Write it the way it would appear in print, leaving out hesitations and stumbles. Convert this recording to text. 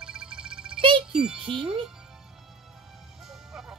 Thank you, King.